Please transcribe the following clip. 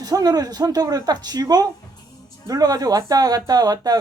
손톱으로 딱 쥐고 눌러가지고 왔다 갔다 왔다.